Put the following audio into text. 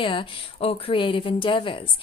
Or creative endeavors.